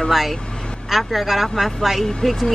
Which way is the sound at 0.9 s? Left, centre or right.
Centre.